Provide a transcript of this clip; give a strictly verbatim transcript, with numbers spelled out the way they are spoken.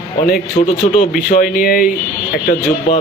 অনেক ছোট ছোট বিষয় নিয়েই একটা জুব্বা।